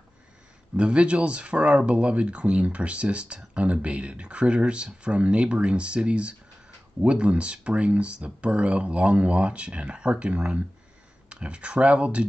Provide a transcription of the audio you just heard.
The vigils for our beloved queen persist unabated. Critters from neighboring cities, Woodland Springs, the Burrow, Long Watch, and Hearken Run, have traveled to